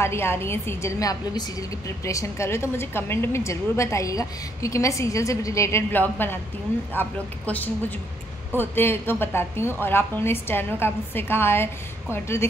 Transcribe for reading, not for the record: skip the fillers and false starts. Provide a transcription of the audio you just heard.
आ रही हैं सीजल में, आप लोग भी सीजल की प्रिपरेशन कर रहे हो तो मुझे कमेंट में ज़रूर बताइएगा, क्योंकि मैं सीजल से भी रिलेटेड ब्लॉग बनाती हूँ। आप लोग के क्वेश्चन कुछ होते हैं तो बताती हूँ। और आप लोगों ने स्टेनो का मुझसे कहा है, क्वार्टर।